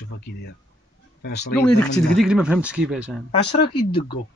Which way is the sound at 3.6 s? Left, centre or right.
Centre.